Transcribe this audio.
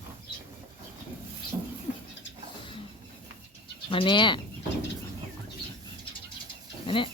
มาเนี่ย มาเนี่ย